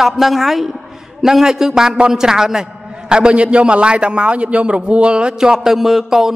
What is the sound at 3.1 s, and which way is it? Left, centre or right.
A man's voice, right.